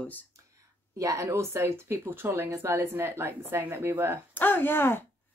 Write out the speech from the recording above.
Yeah, and also to people trolling as well, isn't it? Like saying that we were... Oh, yeah.